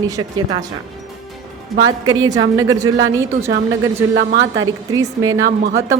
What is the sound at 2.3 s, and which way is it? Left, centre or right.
Speech, centre.